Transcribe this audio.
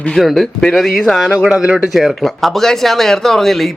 പിടിപ്പിച്ചിട്ടുണ്ട്. പിന്നെ അത് ഈ സാധനം കൂടെ അതിലോട്ട് ചേർക്കണം. അപ്പൊ ഗൈസ്, ഞാൻ നേരത്തെ പറഞ്ഞില്ലേ, ഈ